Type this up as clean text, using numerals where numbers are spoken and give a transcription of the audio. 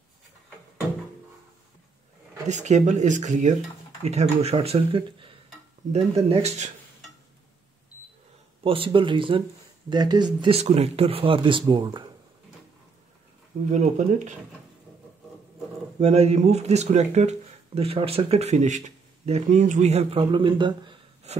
This cable is clear, it have no short circuit. Then the next possible reason, that is this connector for this board. We will open it. When I removed this connector, the short circuit finished. That means we have problem in the